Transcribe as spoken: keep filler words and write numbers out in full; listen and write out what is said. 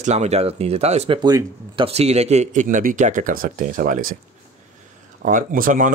इस्लाम इजाज़त नहीं देता। इसमें पूरी तफसील है कि एक नबी क्या क्या कर सकते हैं इस हवाले से। और मुसलमानों।